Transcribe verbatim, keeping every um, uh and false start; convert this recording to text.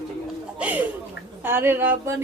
আরে রাব্বানি।